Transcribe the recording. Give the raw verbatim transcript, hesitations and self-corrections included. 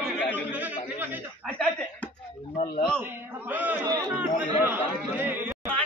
Vimal. Vimal.